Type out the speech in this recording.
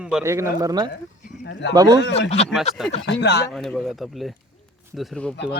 एक नंबर ना बाबू? मस्त. आणि बघा आता आपले दुसरे पोपटी पण.